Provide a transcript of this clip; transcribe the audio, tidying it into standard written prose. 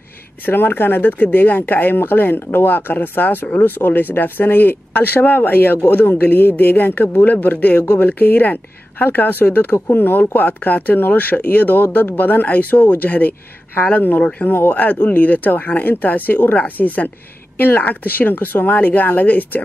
Islamarkaana dadka deegaanka ay maqleen dhawaaqa rasaas culus oo la isdhaafsanayay. Al-Shabaab ayaa go'doon geliyey deegaanka Buulo Barde ee gobolka Hiiraan, halkaasoo dadka ku nool ku adkaatay nolosha, iyadoo dad badan ay soo wajahday xaalad nolol xumo oo aada u liidata. Waxaana intaasi u raacsiisan in lacagta shilinka Soomaaliga aan laga isticmaal.